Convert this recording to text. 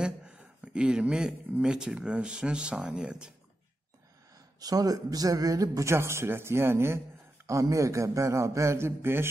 20 metr bölünsün saniyədir. Sonra bizə verilib bucaq sürəti, yəni omega bərabərdir 5.